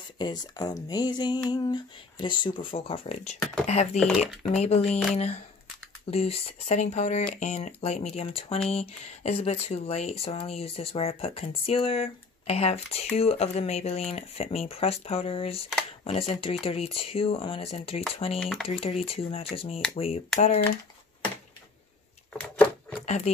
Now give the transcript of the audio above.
Is amazing. It is super full coverage. I have the Maybelline Loose Setting Powder in Light Medium 20. This is a bit too light, so I only use this where I put concealer. I have two of the Maybelline Fit Me Pressed Powders. One is in 332 and one is in 320. 332 matches me way better. I have the